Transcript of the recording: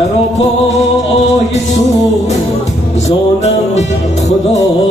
سراپای سوزانم خدا.